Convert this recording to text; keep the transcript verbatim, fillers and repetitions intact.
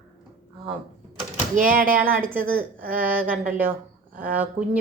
A അടയാളം അടിച്ചത് കണ്ടല്ലോ, കുഞ്ഞ്.